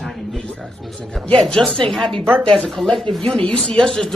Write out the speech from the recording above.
Yeah, just sing happy birthday as a collective unit. You see us just.